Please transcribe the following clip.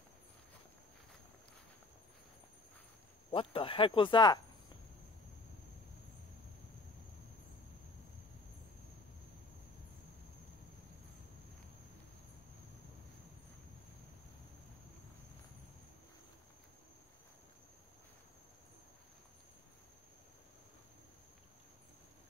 What the heck was that?